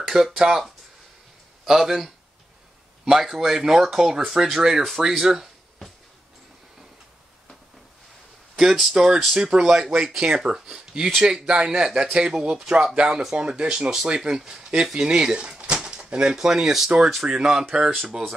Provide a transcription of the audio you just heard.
Cooktop, oven, microwave, Norcold refrigerator, freezer. Good storage, super lightweight camper. U-shaped dinette. That table will drop down to form additional sleeping if you need it. And then plenty of storage for your non-perishables.